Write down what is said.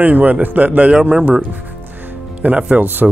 Wasn't it, that day? I remember it. And I felt so